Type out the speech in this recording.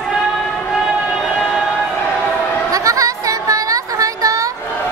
高橋先輩ラストファイト。